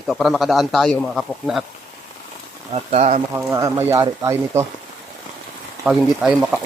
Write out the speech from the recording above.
Ito para makadaan tayo, mga kapuknat. At mukhang mayari tayo nito pag hindi tayo maka.